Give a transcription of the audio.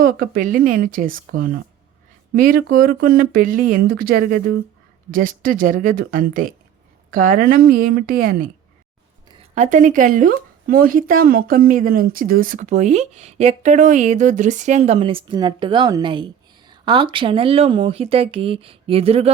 ఒక పెళ్ళి నేను చేసుకోను. మీరు కోరుకున్న పెళ్ళి ఎందుకు జరగదు? జస్ట్ జరగదు అంతే. కారణం ఏమిటి అని. అతని కళ్ళు మోహిత ముఖం మీద నుంచి దూసుకుపోయి ఎక్కడో ఏదో దృశ్యం గమనిస్తున్నట్టుగా ఉన్నాయి. ఆ క్షణంలో మోహితకి ఎదురుగా.